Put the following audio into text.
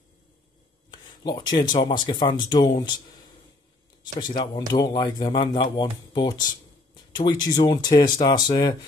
A lot of Chainsaw Massacre fans don't, especially that one, don't like them and that one. But to each his own taste, I say.